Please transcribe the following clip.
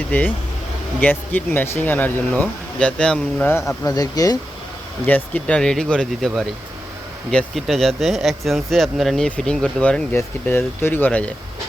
Gasket machine আনার জন্য, যাতে আমরা আপনাদেরকে গ্যাসকিটটা রেডি করে দিতে পারি। গ্যাসকিটটা যাতে এক চান্সে আপনারা নিয়ে ফিটিং করতে পারেন, গ্যাসকিটটা যাতে তৈরি করা যায়।